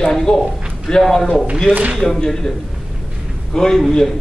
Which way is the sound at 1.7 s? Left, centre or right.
Right.